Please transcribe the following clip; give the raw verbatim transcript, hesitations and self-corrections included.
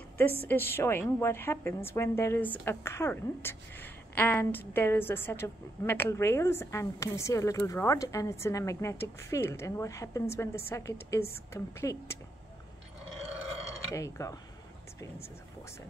This is showing what happens when there is a current and there is a set of metal rails, and can you see a little rod, and it's in a magnetic field, and what happens when the circuit is complete. There you go. Experiences a force.